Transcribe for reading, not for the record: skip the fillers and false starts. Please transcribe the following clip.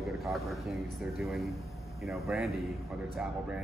Go to Copper Kings, they're doing, you know, brandy, whether it's apple brandy.